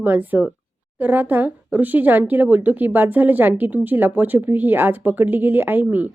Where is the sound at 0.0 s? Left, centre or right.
Right.